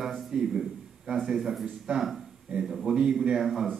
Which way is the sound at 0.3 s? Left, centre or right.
Centre.